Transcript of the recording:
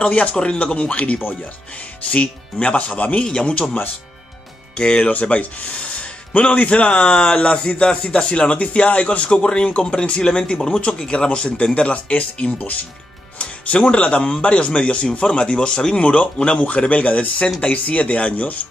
Rodillas corriendo como un gilipollas. Sí, me ha pasado a mí y a muchos más. Que lo sepáis. Bueno, dice la cita así la noticia: hay cosas que ocurren incomprensiblemente y por mucho que queramos entenderlas es imposible. Según relatan varios medios informativos, Sabine Muro, una mujer belga de 67 años,